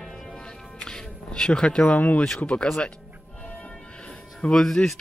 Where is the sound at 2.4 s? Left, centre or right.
Centre.